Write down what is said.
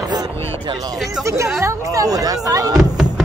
Sweet a lot. C'est quelle langue ça? Oh, that's nice.